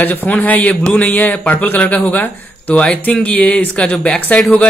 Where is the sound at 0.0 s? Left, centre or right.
Left.